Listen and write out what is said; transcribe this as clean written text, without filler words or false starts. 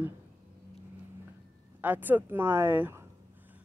I took my